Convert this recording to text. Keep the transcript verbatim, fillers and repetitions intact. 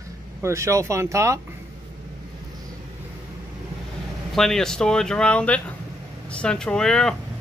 With a shelf on top. Plenty of storage around it. Central air.